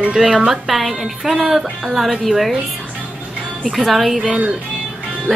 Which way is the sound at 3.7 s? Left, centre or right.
Centre.